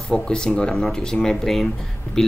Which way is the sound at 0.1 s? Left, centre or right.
Centre.